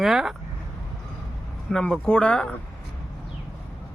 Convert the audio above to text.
நம்ம கூட.